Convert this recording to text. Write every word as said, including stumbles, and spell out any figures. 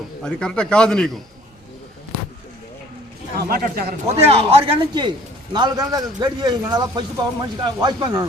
అది కరెక్ట్ కాదు నీకు. ఉదయం ఆరు గంటల నుంచి నాలుగు గంటల దాకా గేట్ చేసి ఉండాలా? ఫస్ట్ మనిషి వాచ్మెన్.